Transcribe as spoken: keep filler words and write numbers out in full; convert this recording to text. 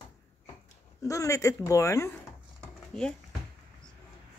Don't let it burn. Yeah.